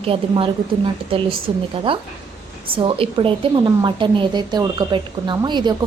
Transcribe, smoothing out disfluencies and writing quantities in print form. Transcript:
అది మరుగుతున్నట్టు తెలుస్తుంది కదా. సో ఇప్పుడైతే మనం మటన్ ఏదైతే ఉడకబెట్టుకున్నామో ఇది ఒక